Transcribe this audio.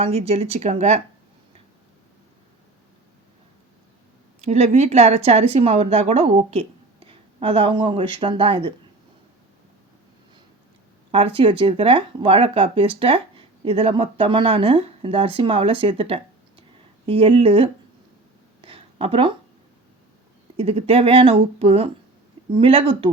வாங்கி ஜெலிச்சிக்கோங்க. இல்லை வீட்டில் அரைச்ச அரிசி மாவு இருந்தால் கூட ஓகே, அது அவங்கவுங்க இஷ்டம்தான். இது அரைச்சி வச்சுருக்கிற வாழைக்காய் பேஸ்ட்டை இதில் மொத்தமாக நான் இந்த அரிசி மாவில் சேர்த்துட்டேன். எள், அப்புறம் இதுக்கு தேவையான உப்பு, மிளகுத்தூள்.